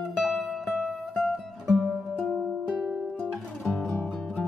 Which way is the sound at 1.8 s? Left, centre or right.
Centre.